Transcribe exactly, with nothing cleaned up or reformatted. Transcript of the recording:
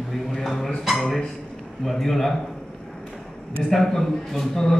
María Dolores Flores Guardiola, de estar con, con todos.